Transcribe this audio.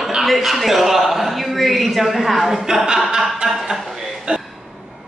Literally, you really don't help. Okay.